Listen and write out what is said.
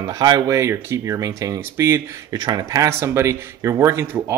On the highway, you're maintaining speed, you're trying to pass somebody, you're working through all.